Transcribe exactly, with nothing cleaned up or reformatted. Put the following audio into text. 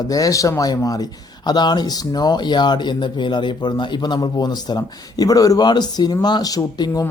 പ്രദേശമായി മാറി. അതാണ് ഈ സ്നോ യാർഡ് എന്ന പേരിൽ അറിയപ്പെടുന്ന ഇപ്പം നമ്മൾ പോകുന്ന സ്ഥലം. ഇവിടെ ഒരുപാട് സിനിമ ഷൂട്ടിങ്ങും.